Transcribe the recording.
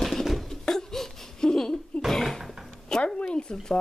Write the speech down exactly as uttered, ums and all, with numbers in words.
Why are we in Savannah?